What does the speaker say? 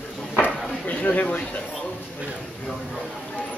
এসো হে বৈশাখ।